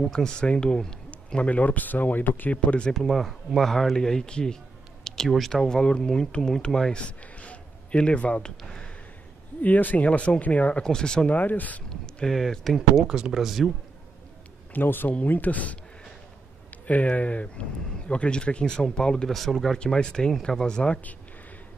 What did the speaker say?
Vulcan sendo uma melhor opção aí do que, por exemplo, uma Harley aí que hoje está o valor muito, muito mais elevado. E assim, em relação que nem a concessionárias, tem poucas no Brasil, não são muitas. Eu acredito que aqui em São Paulo deve ser o lugar que mais tem Kawasaki.